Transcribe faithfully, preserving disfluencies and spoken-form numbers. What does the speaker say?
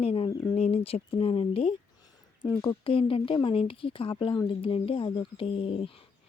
నేను నేను చెప్తున్నానండి. కుక్క ఏంటంటే మన ఇంటికి కాపలా ఉండిద్దిలేండి, అదొకటి.